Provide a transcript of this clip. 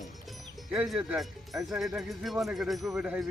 এই যে দেখ, আচ্ছা এটা কি জীবনে কেটে খুব এটা?